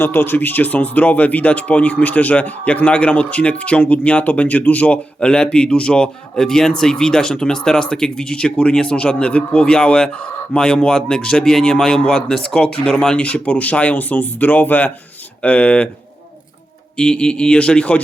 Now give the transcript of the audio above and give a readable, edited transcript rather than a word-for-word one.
No to oczywiście są zdrowe, widać po nich. Myślę, że jak nagram odcinek w ciągu dnia, to będzie dużo lepiej, dużo więcej widać. Natomiast teraz, tak jak widzicie, kury nie są żadne wypłowiałe, mają ładne grzebienie, mają ładne skoki, normalnie się poruszają, są zdrowe. I jeżeli chodzi